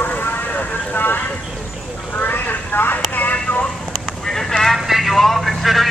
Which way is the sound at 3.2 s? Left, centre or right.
Left.